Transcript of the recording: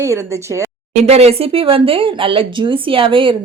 இருந்துச்சு. இந்த ரெசிபி வந்து நல்ல ஜூஸியாகவே.